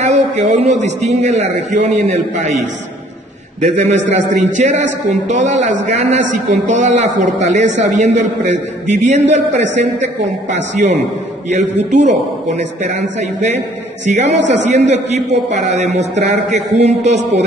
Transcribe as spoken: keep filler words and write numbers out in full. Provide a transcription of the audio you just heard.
Que hoy nos distingue en la región y en el país. Desde nuestras trincheras, con todas las ganas y con toda la fortaleza, viendo el pre- viviendo el presente con pasión y el futuro con esperanza y fe, sigamos haciendo equipo para demostrar que juntos podemos.